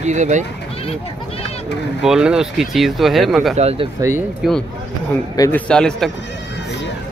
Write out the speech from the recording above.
चीज़ है भाई, बोलने तो उसकी चीज़ तो है, मगर 40 तक सही है। क्यों? हम 35-40 तक।